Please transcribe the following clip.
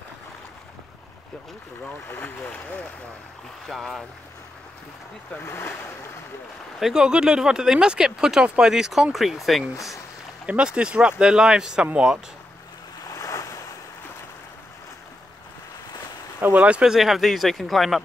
They're always around everywhere. Bishan. This family is everywhere. They've got a good load of otters. They must get put off by these concrete things. It must disrupt their lives somewhat. Oh well, I suppose they have these they can climb up.